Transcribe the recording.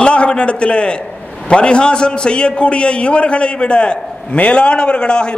அல்லாஹ்வினிடத்திலே பரிகாசம் செய்யக்கூடிய இவர்களை விட மேலானவர்களாக.